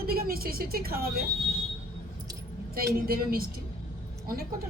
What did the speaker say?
দিকে মিষ্টি এসেছে খাওয়াবে, তাই ইনি দেবে মিষ্টি। অনেক কটা।